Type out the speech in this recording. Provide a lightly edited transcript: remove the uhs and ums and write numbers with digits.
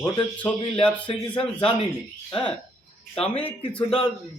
ভোটের ছবি ল্যাপস হয়ে গেছে, আমি জানিনি। হ্যাঁ, তা আমি কিছুটা।